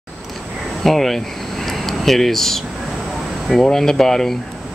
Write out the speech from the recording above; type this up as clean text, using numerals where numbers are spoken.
Alright, here is water on the bottom.